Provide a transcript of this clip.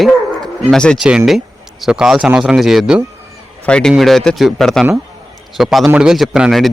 Message చేయండి. So calls అనవసరంగా చేయొద్దు. ఫైటింగ్ వీడియో అయితే పెడతాను. సో 13,000 చెప్తున్నానండి.